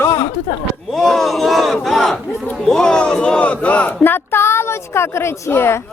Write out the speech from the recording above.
Молода! Молода! Наталочка кричи.